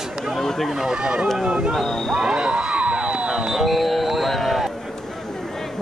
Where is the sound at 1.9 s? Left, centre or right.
Centre.